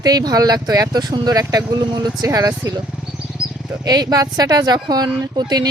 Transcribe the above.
ভালো লাগতো, এত সুন্দর একটা গুলুমুলু চেহারা ছিল। তো এই বাচ্চাটা যখন প্রতিনিয়ত।